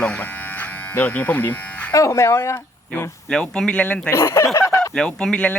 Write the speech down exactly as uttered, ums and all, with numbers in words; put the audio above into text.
ลองก่อน เดี๋ยวเราจริงผมบีม เออไม่เอาเลยนะ เดี๋ยวแล้วผมมีเล่นเล่นเตะ แล้วผมมีเล่น